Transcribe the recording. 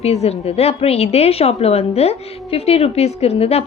Rupees இருந்தது. அப்புறம் இதே ஷாப்பில் வந்து 50 ருபீஸ்க்கு இருந்தது.